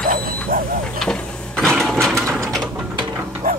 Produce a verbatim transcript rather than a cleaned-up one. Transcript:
(no speech)